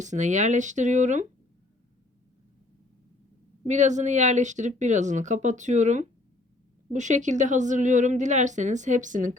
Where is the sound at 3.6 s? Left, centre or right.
Right.